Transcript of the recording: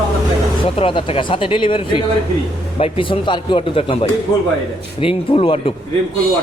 17,000 টাকা, সাথে delivery free. Delivery free. ভাই, পিছনে তো আর কি ওয়ার্ডরোব দেখলাম ভাই? রিং ফুল ভাই এটা। রিং ফুল ওয়ার্ডরোব। রিং ফুল।